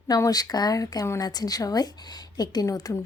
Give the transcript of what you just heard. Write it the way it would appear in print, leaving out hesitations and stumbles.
নমস্কার, কেমন আছেন সবাই? একটি নতুন